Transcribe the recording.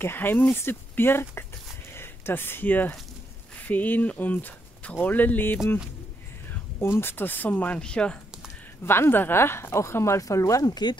Geheimnisse birgt, dass hier Feen und Trolle leben und dass so mancher Wanderer auch einmal verloren geht.